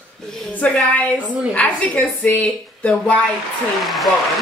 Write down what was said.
So guys, as you can see, the white team won.